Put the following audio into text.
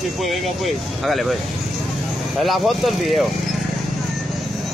Sí, pues, venga pues. Hágale pues. La foto, el video.